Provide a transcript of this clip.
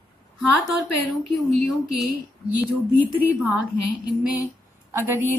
हाथ और पैरों की उंगलियों के ये जो भीतरी भाग हैं, इनमें अगर ये